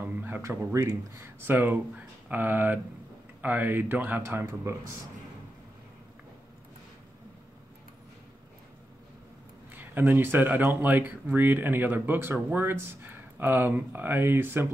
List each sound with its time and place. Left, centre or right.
0.0 s a sound: right
0.7 s speech: right
4.2 s speech: right
9.8 s speech: right